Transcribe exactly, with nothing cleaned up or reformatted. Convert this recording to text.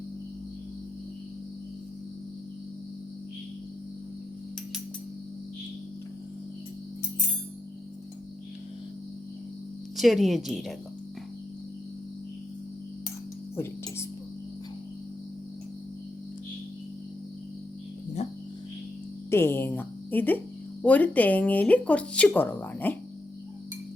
ചെറിയ ജീരകം ഒരു ടീസ്പൂൺ. പിന്നെ തേങ്ങ, ഇത് ഒരു തേങ്ങയിൽ കുറച്ച് കുറവാണേ.